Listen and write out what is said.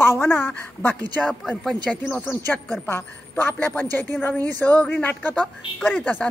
पावना बाकीच्या पंचायतीन वचून चॅक करपाक, तो आपल्या पंचायतीन रावन ही सगळीं नाटकां तो करीत आसा.